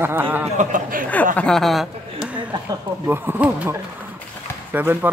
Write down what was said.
Bo. 7-4.